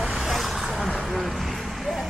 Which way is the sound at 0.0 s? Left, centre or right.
Centre.